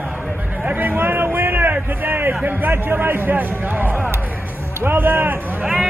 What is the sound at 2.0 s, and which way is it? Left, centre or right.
Music, right.